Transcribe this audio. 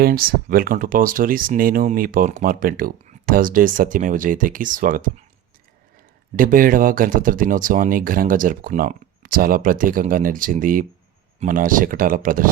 Friends, welcome to Pavan Stories. నేను మీ Pawan Kumar పెంటు. Thursday సత్యమేవ జయతేకి స్వాగతం. 77వ గణతంత్ర దినోత్సవాన్ని ఘనంగా జరుపుకున్నాం. చాలా ప్రత్యేకంగా నిలిచింది మన శకటాల ప్రదర్శన.